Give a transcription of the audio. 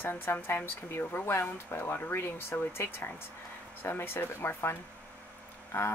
Son sometimes can be overwhelmed by a lot of reading, so we take turns. So it makes it a bit more fun.